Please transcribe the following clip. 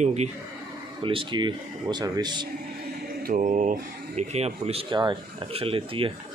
होगी पुलिस की वो सर्विस। तो देखें अब पुलिस क्या एक्शन लेती है।